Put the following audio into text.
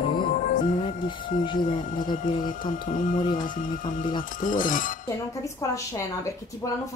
Non è difficile da capire che tanto non moriva se mi cambi l'attore. Cioè, non capisco la scena perché tipo l'hanno